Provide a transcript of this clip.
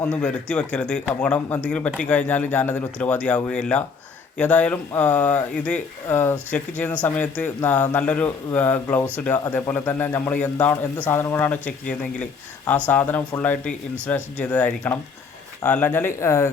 ഒന്നും വരുത്തി വെക്കരുത്. അപകടം എന്തെങ്കിലും പറ്റിക്കഴിഞ്ഞാൽ ഞാനതിന് ഉത്തരവാദിയാവുകയില്ല. ഏതായാലും ഇത് ചെക്ക് ചെയ്യുന്ന സമയത്ത് നല്ലൊരു ഗ്ലൗസ് ഇടുക. അതേപോലെ തന്നെ നമ്മൾ എന്ത് സാധനം കൊണ്ടാണ് ചെക്ക് ചെയ്യുന്നതെങ്കിൽ ആ സാധനം ഫുള്ളായിട്ട് ഇൻസുലേഷൻ ചെയ്തതായിരിക്കണം. അല്ലാഞ്ഞാൽ.